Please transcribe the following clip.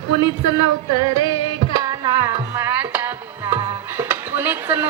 कुणीच नव्हतं रे काना माझ्या विना, कुणीच.